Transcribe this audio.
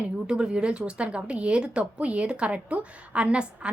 YouTube వీడియోలు చూస్తాను కాబట్టి ఏది తప్పు ఏది కరెక్టు అన్న.